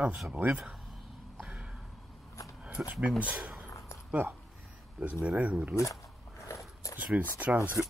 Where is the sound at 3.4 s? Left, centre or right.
Centre.